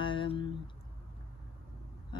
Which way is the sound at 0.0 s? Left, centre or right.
Centre.